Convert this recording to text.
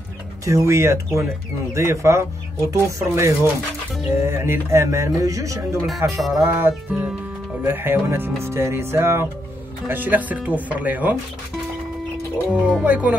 التهويه تكون نظيفة وتوفر لهم يعني الأمان، ما يجوش عندهم الحشرات او الحيوانات المفترسة. هادشي اللي خصك توفر لهم وما يكون.